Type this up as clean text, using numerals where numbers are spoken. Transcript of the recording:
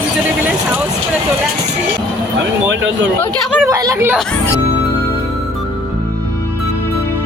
দুজনে মিলে সাহস করে চলে আসছি। আমি মোবাইলটা ধরবো। ওকে আমার ভয় লাগলো।